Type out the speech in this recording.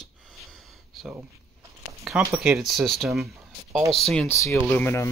So, complicated system, all CNC aluminum.